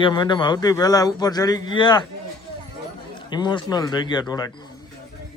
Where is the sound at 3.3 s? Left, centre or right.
Centre.